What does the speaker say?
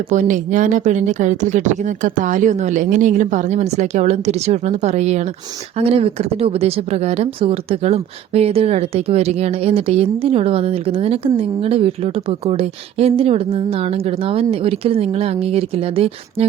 പൊന്നെ, ഞാൻ ആ പെണ്ണിന്റെ കഴുത്തിൽ കെട്ടിരിക്കുന്ന താലിയൊന്നുമല്ല, എങ്ങനെയെങ്കിലും പറഞ്ഞ് മനസ്സിലാക്കി അവളൊന്ന് തിരിച്ചു വിടണമെന്ന് പറയുകയാണ്. അങ്ങനെ വിക്രത്തിന്റെ ഉപദേശപ്രകാരം സുഹൃത്തുക്കളും വേദയുടെ അടുത്തേക്ക് വരികയാണ്. എന്നിട്ട് എന്തിനോട് വന്ന് നിൽക്കുന്നത്, നിനക്ക് നിങ്ങളുടെ വീട്ടിലോട്ട് പോയിക്കൂടെ, എന്തിനോട് നിന്ന് നാണം കെടുന്നു, അവൻ ഒരിക്കലും നിങ്ങളെ അംഗീകരിക്കില്ല, അതേ.